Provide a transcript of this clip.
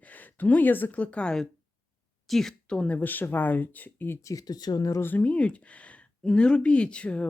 Тому я закликаю ті, хто не вишивають, і ті, хто цього не розуміють, не робіть.